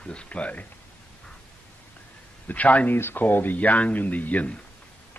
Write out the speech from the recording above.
This play, the Chinese call the yang and the yin.